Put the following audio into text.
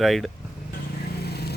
Ride.